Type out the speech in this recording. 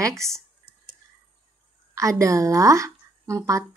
X adalah 40.